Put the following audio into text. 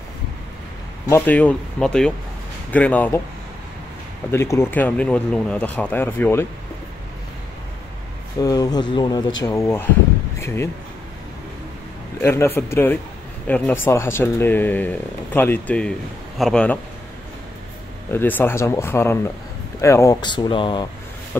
ماتيو غريناردو، هذا les couleurs كاملين، وهذا اللون هذا خطير violet، وهذا اللون هذا حتى هو كاين. ال R9 الدراري، R9 صراحة اللي qualité هربانه، اللي صراحة مؤخرا ايروكس ولا.